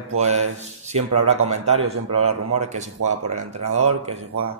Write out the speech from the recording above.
Pues siempre habrá comentarios, siempre habrá rumores, que si juega por el entrenador, que si juega.